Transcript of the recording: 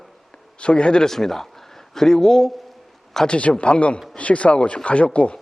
소개해드렸습니다. 그리고 같이 지금 방금 식사하고 가셨고.